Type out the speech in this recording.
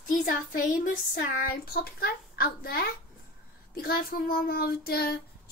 These are famous and popular out there. We got it from one of the